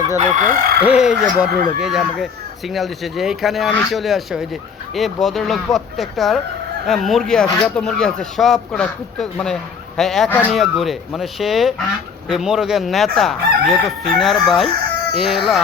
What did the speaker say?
লোকে, এই যে ভদ্রলোক, এই যে আমাকে সিগন্যাল দিচ্ছে যে এইখানে আমি চলে আসো। এই যে এই ভদ্রলোক প্রত্যেকটার, হ্যাঁ, মুরগি আছে, যত মুরগি আছে সব কটা কুত্তে মানে হ্যাঁ একা নিয়ে ঘুরে, মানে সে এই মোরগের নেতা, যেহেতু সিনিয়র ভাই, এ হলো।